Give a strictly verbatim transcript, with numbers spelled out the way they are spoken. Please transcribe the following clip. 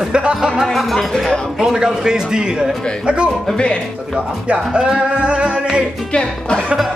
In mijn lichaam. Volgende categorie is dieren. Oké. Ah, cool. Een beer. Staat hij al aan? Ja, eh, nee. Ik heb.